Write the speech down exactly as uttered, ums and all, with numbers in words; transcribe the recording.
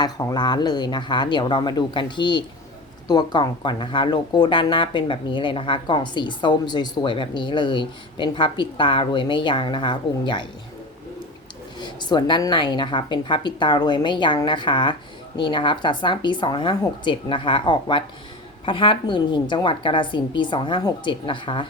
ของร้านเลยนะคะ เดี๋ยวเรามาดูกันที่ ตัวกล่องก่อนนะคะ โลโก้ด้านหน้าเป็นแบบนี้เลยนะคะ กล่องสีส้มสวยๆแบบนี้เลย เป็นพระปิดตารวยไม่ยั้งนะคะ องค์ใหญ่ ส่วนด้านในนะคะ เป็นพระปิดตารวยไม่ยั้งนะคะ นี่นะคะจัดสร้างปี สองห้าหกเจ็ด นะคะ ออกวัด พระธาตุหมื่นหินจังหวัดกาฬสินธุ์ปี สองห้าหกเจ็ด นะคะ